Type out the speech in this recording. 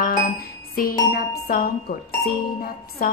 3 4 นับ 2 กด 4 นับ